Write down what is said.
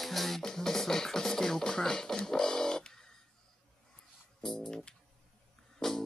Okay, some crusty old crap.